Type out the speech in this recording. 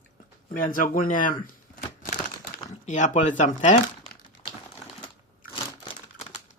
Więc ogólnie ja polecam te.